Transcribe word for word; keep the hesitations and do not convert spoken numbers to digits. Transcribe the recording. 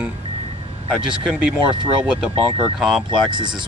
I just couldn't be more thrilled with the bunker complex. This is